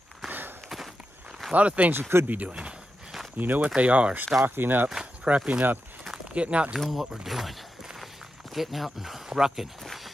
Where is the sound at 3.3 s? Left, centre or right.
Right.